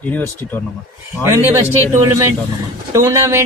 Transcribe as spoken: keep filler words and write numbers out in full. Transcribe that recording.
University tournament. University tournament tournament.